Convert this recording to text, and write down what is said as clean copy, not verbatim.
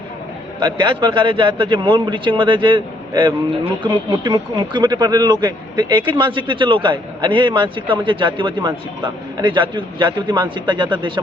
त्याच प्रकारे जे आता जे मौन ब्लिचिंगमध्ये जे मुख्यमंत्री पडलेले लोक आहे, ते एकच मानसिकतेचे लोक आहे आणि हे मानसिकता म्हणजे जातीवादी मानसिकता आणि जातीवादी मानसिकता जी आता देशा.